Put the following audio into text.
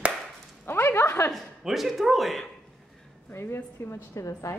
Oh my gosh! Where'd you throw it? Maybe it's too much to the side.